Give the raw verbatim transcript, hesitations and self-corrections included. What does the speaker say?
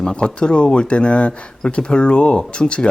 겉으로 볼 때는 그렇게 별로 충치가